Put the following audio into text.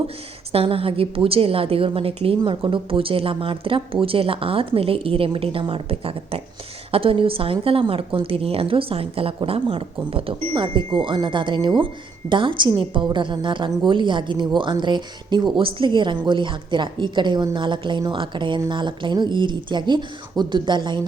ಸ್ನಾನ ಆಗಿ ಪೂಜೆ ಎಲ್ಲ ದೇವ್ರ ಮನೆ ಕ್ಲೀನ್ ಮಾಡಿಕೊಂಡು ಪೂಜೆ ಎಲ್ಲ ಮಾಡ್ತೀರಾ. ಪೂಜೆ ಎಲ್ಲ ಆದಮೇಲೆ ಈ ರೆಮಿಡಿನ ಮಾಡಬೇಕಾಗತ್ತೆ. ಅಥವಾ ನೀವು ಸಾಯಂಕಾಲ ಮಾಡ್ಕೊತೀನಿ ಅಂದರೂ ಸಾಯಂಕಾಲ ಕೂಡ ಮಾಡ್ಕೊಬೋದು. ಏನು ಮಾಡಬೇಕು ಅನ್ನೋದಾದರೆ, ನೀವು ದಾಲ್ಚಿನ್ನಿ ಪೌಡರನ್ನು ರಂಗೋಲಿಯಾಗಿ ನೀವು ಅಂದರೆ ನೀವು ಹೊಸ್ಲಿಗೆ ರಂಗೋಲಿ ಹಾಕ್ತೀರಾ. ಈ ಕಡೆ ಒಂದು 4 ಲೈನು, ಆ ಕಡೆ ಒಂದು 4 ಲೈನು, ಈ ರೀತಿಯಾಗಿ ಉದ್ದುದ್ದ ಲೈನ್.